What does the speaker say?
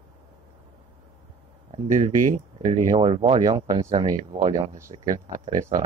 عندي ال V اللي هو ال volume، خلينا نسميه volume هالشكل حتى يصير.